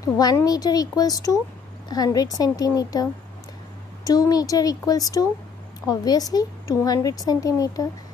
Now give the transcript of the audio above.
1 meter equals to 100 centimeter, 2 meter equals to obviously 200 centimeter.